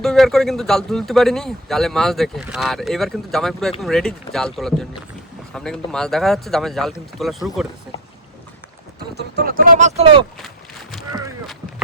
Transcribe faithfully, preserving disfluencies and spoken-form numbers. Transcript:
দুইবার করে কিন্তু জাল তুলতে পারিনি জালে মাছ দেখে। আর এবার কিন্তু জামাই পুরো একদম রেডি জাল তোলার জন্য। সামনে কিন্তু মাছ দেখা যাচ্ছে, জামাই জাল কিন্তু তোলা শুরু করে দিচ্ছে। তোলো তোলো তোলো তোলো মাছ তোলো।